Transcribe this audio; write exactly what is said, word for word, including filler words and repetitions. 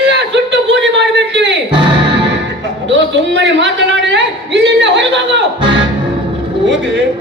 ಸುಟ್ಟು ಬೂದಿ ಮಾಡಿಬಿಡ್ತೀವಿ. ಅದು ಸುಮ್ಮನೆ ಮಾತನಾಡಿದ್ರೆ ಇಲ್ಲಿಂದ ಹೊರಗೋಗು. ಬೂದಿ.